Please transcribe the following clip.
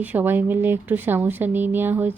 সবাই মিলে একটু সামোসা নিয়ে নেওয়া হয়েছে।